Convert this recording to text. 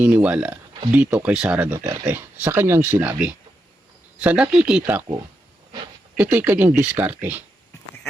Naniniwala dito kay Sara Duterte sa kanyang sinabi. Sa nakikita ko, ito'y kanyang diskarte.